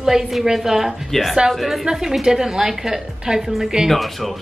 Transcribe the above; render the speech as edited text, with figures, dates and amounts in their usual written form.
Lazy river. Yeah. So there was nothing we didn't like at Typhoon Lagoon. Not at all.